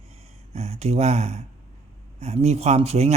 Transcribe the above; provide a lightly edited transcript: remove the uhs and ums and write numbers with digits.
ถือว่า มีความสวยงาม